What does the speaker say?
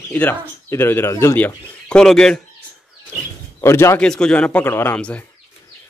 इधर आओ, इधर इधर आओ, जल्दी आओ, खोलो गेट और जाके इसको जो है ना पकड़ो आराम से।